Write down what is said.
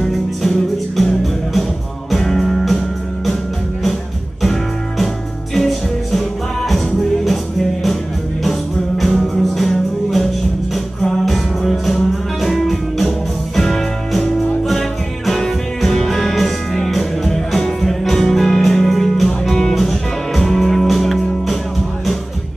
To its goodwill home. Dishes of last week's papers, rumors and elections, crosswords on our war. Black in our fingers, smeared red prints, every door shut.